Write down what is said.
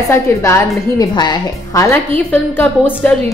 ऐसा किरदार नहीं निभाया है। हालांकि फिल्म का पोस्टर।